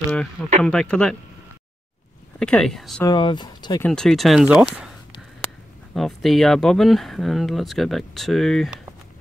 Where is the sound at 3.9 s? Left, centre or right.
Centre.